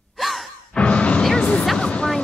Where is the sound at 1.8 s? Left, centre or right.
Left.